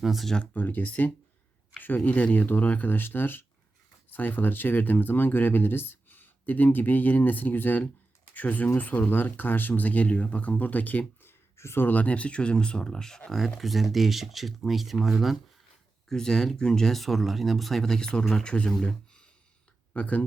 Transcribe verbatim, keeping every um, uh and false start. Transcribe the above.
Sıcak bölgesi. Şöyle ileriye doğru arkadaşlar sayfaları çevirdiğimiz zaman görebiliriz. Dediğim gibi yeni nesil güzel çözümlü sorular karşımıza geliyor. Bakın buradaki şu soruların hepsi çözümlü sorular. Gayet güzel, değişik çıkma ihtimali olan güzel, güncel sorular. Yine bu sayfadaki sorular çözümlü. Bakın.